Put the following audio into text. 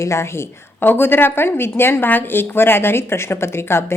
आहे. अगोदर आपण विज्ञान भाग 1वर आधारित प्रश्नपत्रिका अभ्यास.